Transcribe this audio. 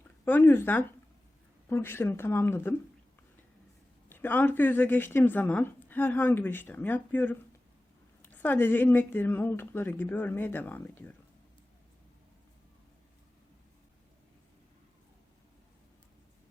Ön yüzden burgu işlemini tamamladım. Şimdi arka yüze geçtiğim zaman herhangi bir işlem yapmıyorum. Sadece ilmeklerimi oldukları gibi örmeye devam ediyorum.